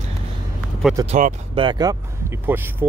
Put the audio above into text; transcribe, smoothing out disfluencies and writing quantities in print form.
To put the top back up, you push